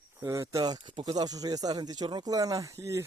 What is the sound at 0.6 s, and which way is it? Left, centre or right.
Speech, right.